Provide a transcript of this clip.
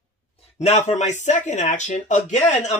Now for my second action, again, I'm